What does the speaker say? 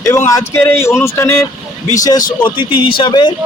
এবং আজকের এই অনুষ্ঠানের বিশেষ অতিথি হিসাবে।